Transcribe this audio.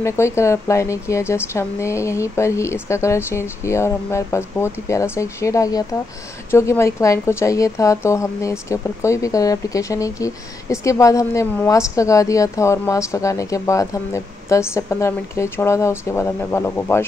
हमने कोई colour apply नहीं किया, जस्ट हमने यहीं पर ही इसका कलर चेंज किया और हमारे पास बहुत ही प्यारा सा एक शेड आ गया था जो कि हमारी क्लाइंट को चाहिए था। तो हमने इसके ऊपर कोई भी कलर एप्लीकेशन नहीं की। इसके बाद हमने मास्क लगा दिया था और मास्क लगाने के बाद हमने 10 से 15 मिनट के लिए छोड़ा था। उसके बाद हमने बालों को वॉश।